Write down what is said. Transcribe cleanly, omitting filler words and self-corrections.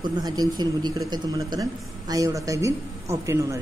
पूर्ण हा जंक्शन होईल. इकडे काय तुम्हाला करंट I एवढा काय होईल, ऑब्टेन होणार.